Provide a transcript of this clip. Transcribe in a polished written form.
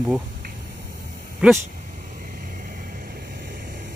Tumbuh. Blus.